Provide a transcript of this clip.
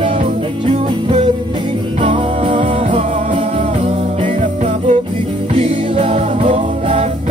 That you were putting me on, and I probably feel a whole lot.